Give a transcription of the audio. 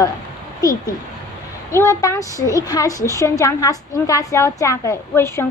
弟弟。因为当时一开始宣姜她应该是要嫁给卫宣。